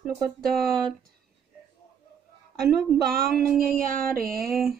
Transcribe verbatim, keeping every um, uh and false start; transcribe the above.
Look at that. Ano bang nangyayari?